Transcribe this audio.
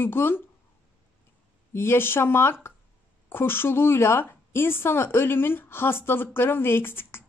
Uygun yaşamak koşuluyla insana ölümün, hastalıkların ve eksikliklerin.